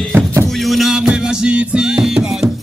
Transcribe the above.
Uyu namwe bashitsi.